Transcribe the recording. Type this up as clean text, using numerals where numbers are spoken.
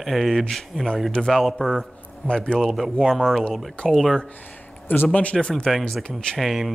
Age, you know, your developer might be a little bit warmer, a little bit colder. There's a bunch of different things that can change.